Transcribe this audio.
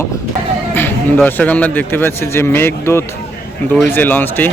দর্শক, আমরা দেখতে পাচ্ছি যে মেঘদূত 2 যে লঞ্চটি।